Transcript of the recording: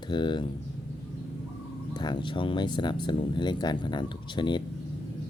เทิง ทางช่องไม่สนับสนุนให้เล่นการพนันทุกชนิด